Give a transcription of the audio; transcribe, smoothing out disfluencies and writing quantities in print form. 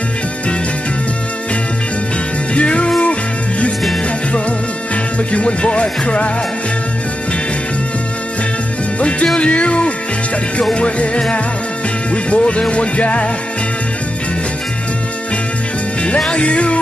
You used to have fun making one boy cry, until you started going out with more than one guy. Now you.